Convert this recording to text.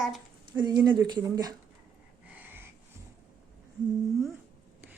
Hadi yine dökelim gel.